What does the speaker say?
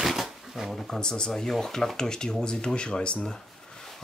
Aber du kannst das ja hier auch glatt durch die Hose durchreißen, ne?